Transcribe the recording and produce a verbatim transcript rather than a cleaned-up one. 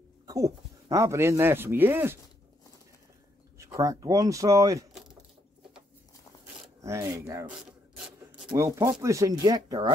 Cool. I've been in there some years. It's cracked one side. There you go. We'll pop this injector